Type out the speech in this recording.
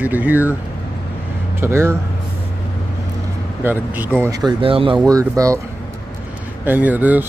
To here to there. Got it just going straight down. I'm not worried about any of this.